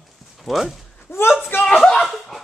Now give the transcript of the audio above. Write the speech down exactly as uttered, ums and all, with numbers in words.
What? What's going on?